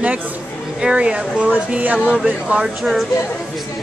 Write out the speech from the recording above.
Next area, will it be a little bit larger?